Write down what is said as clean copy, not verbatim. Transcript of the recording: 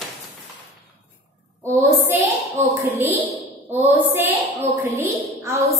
ओ से ओखली, ओ से ओखली, औ।